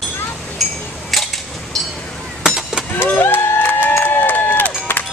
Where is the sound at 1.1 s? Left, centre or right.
Centre.